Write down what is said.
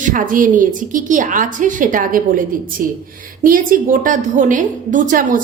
সাজিয়ে নিয়েছি। কি কি আছে সেটা আগে বলে দিচ্ছি। নিয়েছি গোটা ধনে 2 চামচ।